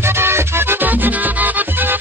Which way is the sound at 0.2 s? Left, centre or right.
Right.